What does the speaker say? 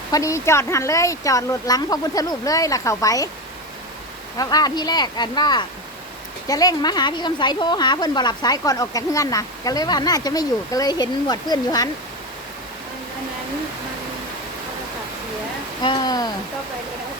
พอดีจอดหันเลย จอดหลุดหลังพระพุทธรูปเลยล่ะเข้าไป เพราะว่าที่แรกอันว่า จะเร่งมาหาพี่คำใสโทรหาเพื่อนบ่รับสายก่อนออกจากเฮือนนะก็เลยว่าน่าจะไม่อยู่ก็เลยเห็นหมวดเพื่อนอยู่หัน อันนั้นมันโทรศัพท์เสีย เออ ก็ไปแล้ว